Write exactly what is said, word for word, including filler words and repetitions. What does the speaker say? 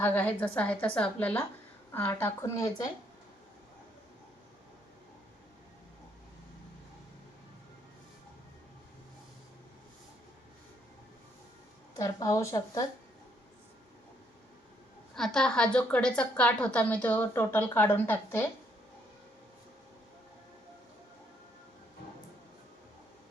भाग आहे जसा आहे तसा आपल्याला टाकून घ्यायचा आहे. तर पाहू शकतात, आता हा जो कडेचा काठ होता मी तो टोटल काढून टाकते.